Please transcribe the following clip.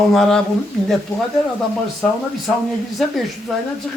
Onlara bu millet bu kadar adam başı sauna, bir saunaya girse 500 lirayla çıkıyor.